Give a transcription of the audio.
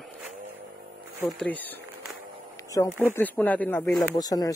Fruit trees. So ang fruit trees po natin na available sa nursery.